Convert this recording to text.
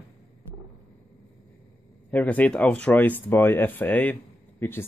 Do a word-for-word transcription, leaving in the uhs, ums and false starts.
Here you can see it authorized by F A A, which is